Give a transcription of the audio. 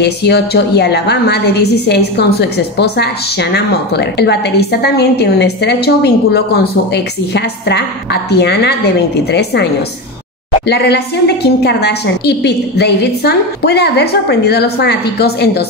18 y Alabama, de 16, con su exesposa Shanna Moakler. El baterista también tiene un estrecho vínculo con su ex hijastra Atiana, de 23 años. La relación de Kim Kardashian y Pete Davidson puede haber sorprendido a los fanáticos en